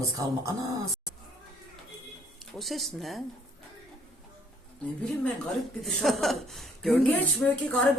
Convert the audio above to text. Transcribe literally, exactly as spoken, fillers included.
Kalma. Ana. O ses ne? Ne bileyim ben, garip bir dışarıda. Gün geçmiyor ki garip.